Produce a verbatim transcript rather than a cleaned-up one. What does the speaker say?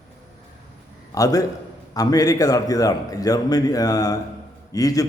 അത് അമേരിക്ക നടത്തിയതാണ്. Germany, Egypt.